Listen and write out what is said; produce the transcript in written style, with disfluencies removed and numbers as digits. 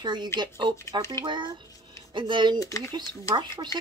Sure you get oat everywhere, and then you just brush for 6.